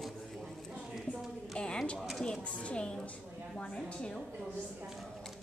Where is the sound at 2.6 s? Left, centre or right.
Left.